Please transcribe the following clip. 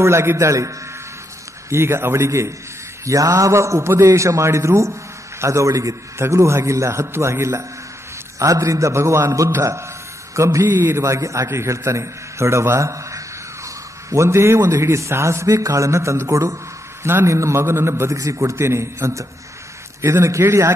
ಅವಳಾಗಿದ್ದಾಳೆ. ಈಗ ಅವಳಿಗೆ ಯಾವ ಉಪದೇಶ ಮಾಡಿದ್ರೂ ಅದು ಅವಳಿಗೆ ತಗಲು ಹಾಗಿಲ್ಲ, ಹತ್ತುವ ಹಾಗಿಲ್ಲ. ಆದ್ರಿಂದ ಭಗವಾನ್ ಬುದ್ಧ ಗಂಭೀರವಾಗಿ ಆಕೆ ಹೇಳ್ತಾನೆ, ನೋಡವ್ವ, ಒಂದೇ ಒಂದು ಹಿಡಿ ಸಾಸಿವೆ ಕಾಳನ್ನು ತಂದುಕೊಡು, ನಾನು ನಿನ್ನ ಮಗನನ್ನು ಬದುಕಿಸಿ ಕೊಡ್ತೇನೆ ಅಂತ. ಇದನ್ನು ಕೇಳಿ.